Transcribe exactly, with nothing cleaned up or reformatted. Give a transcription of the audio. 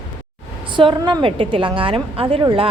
സ്വർണം വെട്ടിത്തിളങ്ങാനും അതിലുള്ള.